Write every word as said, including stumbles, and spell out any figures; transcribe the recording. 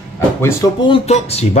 A questo punto si va.